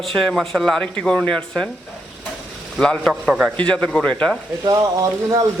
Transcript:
সে মাশাআল্লাহ আরেকটি গরু নিয়ে আসছেন, লাল টকটকা। কি জাতের গরু এটা? এটা অরিজিনাল।